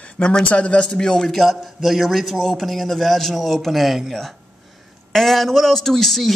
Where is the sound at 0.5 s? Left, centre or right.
Left.